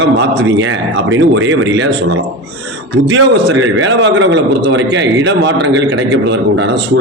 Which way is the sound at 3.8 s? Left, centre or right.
Right.